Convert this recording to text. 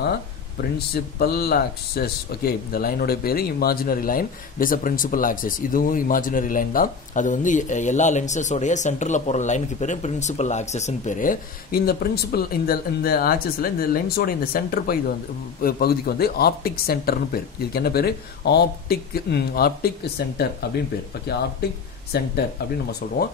Principal axis. Okay, இந்த லைனோட பேரு imaginary line, it is a principal axis. இதுவும் imaginary line தான். அது வந்து எல்லா லென்சஸோடைய சென்டர்ல போற லைனுக்கு பேரு பிரின்சிபல் ஆக்சஸ்ன்னு பேரு. இந்த பிரின்சிபல் இந்த ஆக்சஸ்ல இந்த லென்ஸோட இந்த சென்டர் பகுதி வந்து பகுதிக்கு வந்து ஆப்டிக் சென்டர்னு பேர். இதுக்கு என்ன பேரு? ஆப்டிக் சென்டர் அப்படின்னு பேர். Okay, optic centre அப்படின்னு நம்ம சொல்றோம்.